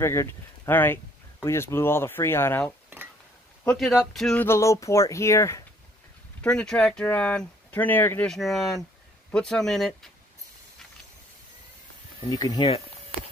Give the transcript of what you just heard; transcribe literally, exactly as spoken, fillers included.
Figured, all right, we just blew all the Freon out. Hooked it up to the low port here. Turned the tractor on, turn the air conditioner on, put some in it, and you can hear it.